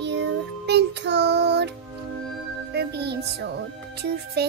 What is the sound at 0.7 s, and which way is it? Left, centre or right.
Child singing, right.